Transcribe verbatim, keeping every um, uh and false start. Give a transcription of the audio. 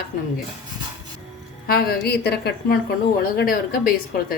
ನಮಗೆ. ಹಾಗಾಗಿ ಈ ಥರ ಕಟ್ ಮಾಡಿಕೊಂಡು ಒಳಗಡೆವರೆಗೆ ಬೇಯಿಸ್ಕೊಳ್ತಾ.